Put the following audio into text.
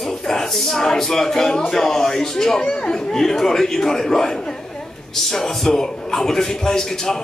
That sounds like a nice job. You got it, right. So I thought, I wonder if he plays guitar.